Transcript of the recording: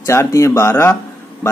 4 3 12,